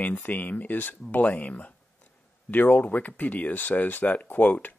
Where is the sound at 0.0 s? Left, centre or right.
Left.